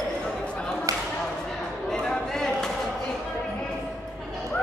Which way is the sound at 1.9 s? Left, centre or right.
Centre.